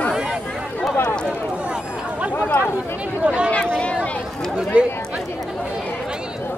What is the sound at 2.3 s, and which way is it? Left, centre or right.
Chatter, left.